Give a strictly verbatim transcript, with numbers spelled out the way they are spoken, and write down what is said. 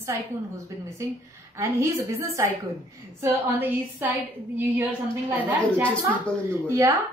Tycoon who's been missing, and he's a business tycoon. So on the east side, you hear something like that. One of the richest Jack Ma? People in the world. Yeah.